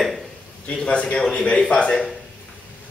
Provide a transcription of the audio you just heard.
3 to 5 seconds only, very fast eh.